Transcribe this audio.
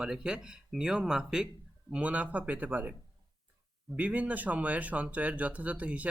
রেখে নিয়ম মাফিক মুনাফা পেতে পারে। বিভিন্ন সময়ের সঞ্চয়ের যথাযথ হিসাব।